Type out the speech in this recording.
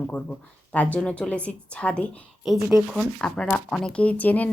করব। তার জন্য চলে এসেছি ছাদে। এই যে দেখুন, আপনারা অনেকেই চেনেন।